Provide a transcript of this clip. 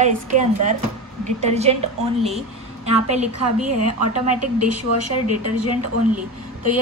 इसके अंदर detergent only, यहाँ पे लिखा भी है automatic dish washer detergent only. तो ये।